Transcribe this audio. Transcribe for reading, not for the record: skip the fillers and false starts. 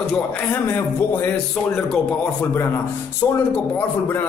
जो अहम है वो है शोल्डर को पावरफुल बनाना। शोल्डर को पावरफुल बनाना।